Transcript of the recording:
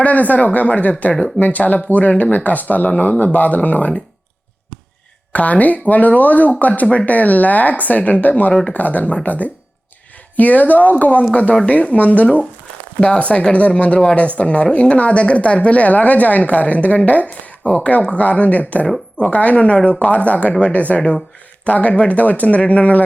ఎవడైనా సరే ఒకే మాట చెప్తాడు, మేము చాలా పూర్ అంటే మేము కష్టాల్లో ఉన్నాము, మేము బాధలు ఉన్నామని. కానీ వాళ్ళు రోజు ఖర్చు పెట్టే ల్యాక్స్ ఏంటంటే మరొకటి కాదనమాట. అది ఏదో ఒక వంకతోటి మందులు సైకియాట్రీ దగ్గర మందులు వాడేస్తున్నారు. ఇంకా నా దగ్గర థెరపీలో ఎలాగా జాయిన్ కారు, ఎందుకంటే ఒకే ఒక కారణం చెప్తారు. ఒక ఆయన ఉన్నాడు, కారు తాకట్టు పెట్టేశాడు, తాకట్టు పెడితే వచ్చింది 2.5.